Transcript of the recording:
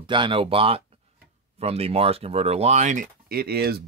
Dinobot from the Mars Converter line. It is